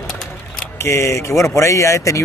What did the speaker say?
Que bueno, por ahí a este nivel.